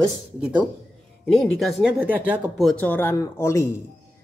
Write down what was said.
Gitu. Ini indikasinya berarti ada kebocoran oli.